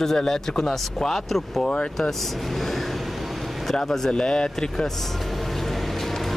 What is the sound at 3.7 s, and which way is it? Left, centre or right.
Speech, centre.